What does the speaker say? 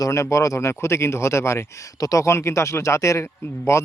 বড় ধরনের ক্ষতি কিন্তু হতে পারে। তো তখন কিন্তু আসলে জাতের।